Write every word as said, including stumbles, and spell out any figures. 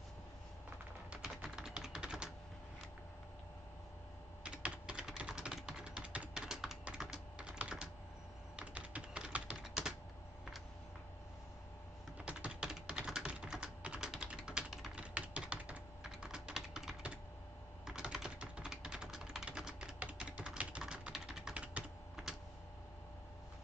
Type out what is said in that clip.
(no speech)